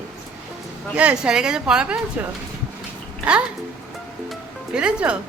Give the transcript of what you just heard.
কি হয়, স্যারের কাছে পড়া পেরেছো? হ্যাঁ, পেরেছো?